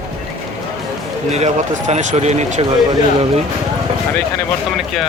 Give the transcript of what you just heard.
নিরাপদ স্থানে সরিয়ে নিচ্ছে ঘরবাড়ি এভাবেই। আর এখানে বর্তমানে কি?